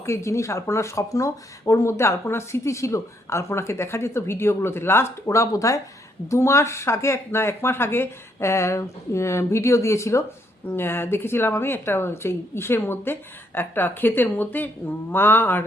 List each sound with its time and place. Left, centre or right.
0.0 s speech: left
10.7 s a woman's voice: left